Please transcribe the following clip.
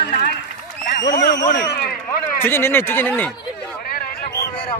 3 3 3. சுஜி நின்னு, சுஜி நின்னு.